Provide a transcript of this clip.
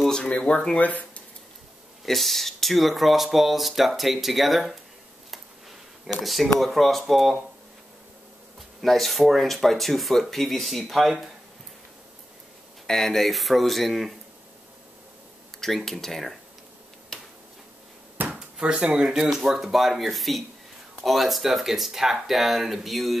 Tools we're going to be working with is two lacrosse balls duct taped together. We got the single lacrosse ball, nice 4-inch by 2-foot PVC pipe, and a frozen drink container. First thing we're going to do is work the bottom of your feet. All that stuff gets tacked down and abused.